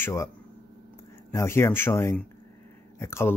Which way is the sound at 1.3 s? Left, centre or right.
Centre.